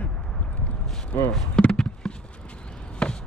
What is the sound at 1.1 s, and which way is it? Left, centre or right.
Speech, left.